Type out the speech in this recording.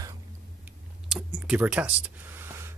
Give her a test.